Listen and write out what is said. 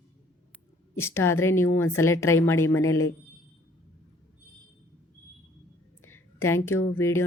ಇಷ್ಟ ಆದರೆ ನೀವು ಒಂದ್ಸಲ ಟ್ರೈ ಮಾಡಿ ಮನೇಲಿ. Thank you. Video.